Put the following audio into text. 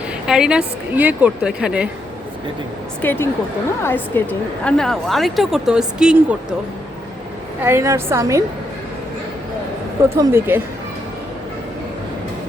Arena ইয়ে করতো এখানে, স্কেটিং করতো না, আইস স্কেটিং, আর না আরেকটাও করতো, স্কিং করতো অ্যারিনার সামিন প্রথম দিকে।